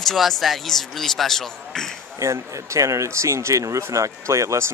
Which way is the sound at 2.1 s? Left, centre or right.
Right.